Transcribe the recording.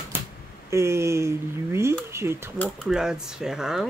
Et lui, j'ai trois couleurs différentes.